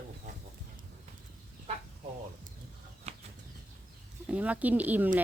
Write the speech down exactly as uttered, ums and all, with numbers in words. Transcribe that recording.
อันนี้มากินอิ่มแหละ.